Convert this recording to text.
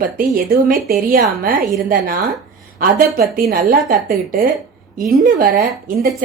பற்றி எதுவுமே தெரியாமல் இருந்தேன்னா அதை பற்றி நல்லா கற்றுக்கிட்டு இன்னும் வர இந்த.